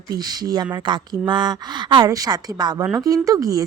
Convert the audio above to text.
পিসি, আমার কাকিমা আর সাথে বাবানও কিন্তু গিয়ে।